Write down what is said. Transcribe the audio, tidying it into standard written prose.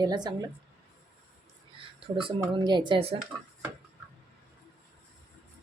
याला चांगलं थोडंसं मळून घ्यायचं आहे असं.